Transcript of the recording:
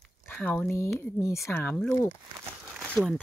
แถวนี้มีสามลูก ส่วน